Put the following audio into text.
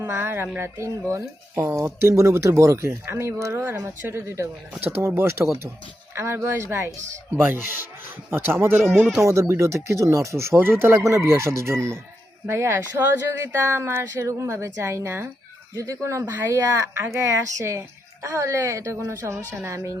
মা আর আমরা তিন বোন। ও, তিন বোনের ভিতরে বড় কে? আমি বড় আর আমার ছোট দুইটা বোন আছে। আচ্ছা, তোমার বয়সটা কত? আমার বয়স 22। 22। আচ্ছা, আমাদের মূলত আমাদের ভিডিওতে কি জন্য আসছো? সহযোগিতা লাগবে না বিয়ের সাথে জন্য? ভাইয়া, সহযোগিতা আমার সেরকম ভাবে চাই না। যদি কোনো ভাইয়া আগায় আসে তাহলে এটা কোনো সমস্যা না, আমি।